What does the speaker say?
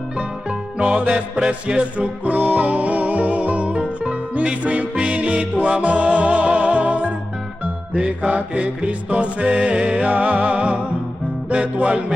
No desprecies su cruz, ni su infinito amor. Deja que Cristo sea de tu alma.